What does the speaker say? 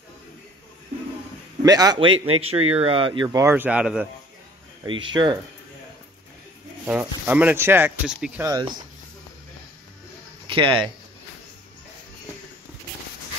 Wait, make sure your bar's out of the... Are you sure? I'm gonna check just because. Okay.